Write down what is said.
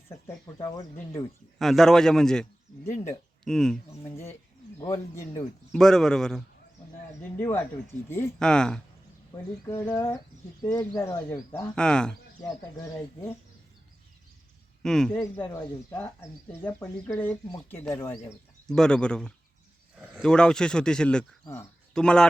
70 फुटावर दिंड होती. हां, दरवाजा म्हणजे? दिंड. म्हणजे गोल दिंड होती. बरं बरं बरं पण दिंडी वाट होती ती. पलीकडं तिथे एक दरवाजा होता. ते आता घर आहे ते. ते एक दरवाजा होता आणि त्याच्या पलीकडे एक मुख्य दरवाजा होता. बरं बरं बरं एवढा अवशेष होते शिल्लक. हां. तुम्हाला.